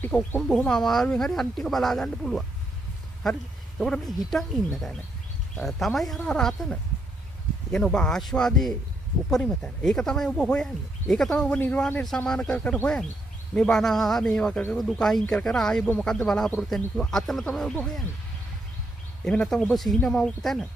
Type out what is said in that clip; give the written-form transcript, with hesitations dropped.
ටික ඔක්කොම බොහොම අමාරුවෙන් හරි අනිත් ටික බලා ගන්න පුළුවන්. හරිද? එතකොට මේ හිටන් ඉන්න තැන තමයි අර අතන. ඒ කියන්නේ ඔබ ආස්වාදයේ උපරිම තැන. ඒක තමයි ඔබ හොයන්නේ. ඒක තමයි ඔබ නිර්වාණයට සමාන කර කර හොයන්නේ. මේ බණ අහා මේවා කර කර දුක අයින් කර කර ආයෙ ඔබ මොකද්ද බලාපොරොත්තු වෙන්නේ කිව්වා අතන තමයි ඔබ හොයන්නේ. එහෙම නැත්නම් ඔබ සිහිනමවපු තැන.